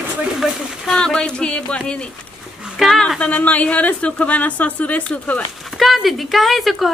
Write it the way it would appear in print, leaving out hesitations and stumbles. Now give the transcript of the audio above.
बैठ बैठ। कहाँ बैठी बहिनी? का तना नैहरे सुख बा ना ससुरे सुख बा। का दीदी, काहे से कह?